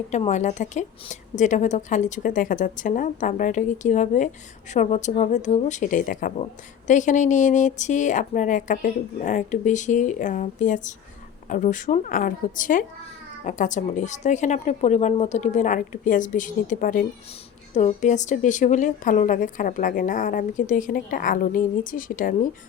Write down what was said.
অনেকটা ময়লা থাকে, যেটা হয়তো খালি চোখে দেখা যাচ্ছে না। তো আমরা এটাকে কীভাবে সর্বোচ্চভাবে ধোবো সেটাই দেখাবো। তো এখানে নিয়ে নিয়েছি আপনার এক কাপের একটু বেশি পেঁয়াজ, রসুন আর হচ্ছে কাঁচামরিচ। তো এখানে আপনি পরিমাণ মতো নেবেন, আর একটু পেঁয়াজ বেশি নিতে পারেন। তো পেঁয়াজটা বেশি হলে ভালো লাগে, খারাপ লাগে না। আর আমি কিন্তু এখানে একটা আলু নিয়ে নিয়েছি, সেটা আমি